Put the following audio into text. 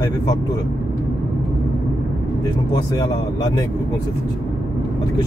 Pe factură. Deci nu poate să ia la negru, cum se zice. Adică.